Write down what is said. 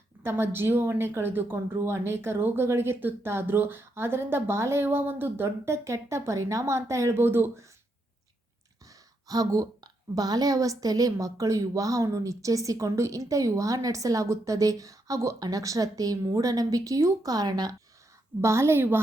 ತಮ್ಮ ಜೀವವನ್ನೇ ಕಳೆದುಕೊಂಡರು, ಅನೇಕ ರೋಗಗಳಿಗೆ ತುತ್ತಾದರು. ಆದ್ದರಿಂದ ಬಾಲ್ಯ ವಿವಾಹ ಒಂದು ದೊಡ್ಡ ಕೆಟ್ಟ ಪರಿಣಾಮ ಅಂತ ಹೇಳ್ಬೋದು. ಹಾಗೂ ಬಾಲ್ಯಾವಸ್ಥೆಯಲ್ಲೇ ಮಕ್ಕಳು ವಿವಾಹವನ್ನು ನಿಶ್ಚಯಿಸಿಕೊಂಡು ಇಂಥ ವಿವಾಹ ನಡೆಸಲಾಗುತ್ತದೆ. ಹಾಗೂ ಅನಕ್ಷರತೆ, ಮೂಢನಂಬಿಕೆಯೂ ಕಾರಣ ಬಾಲ್ಯ ವಿವಾಹ.